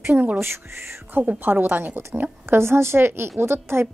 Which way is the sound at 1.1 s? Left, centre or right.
Right.